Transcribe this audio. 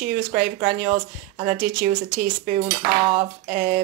Use gravy granules, and I did use a teaspoon of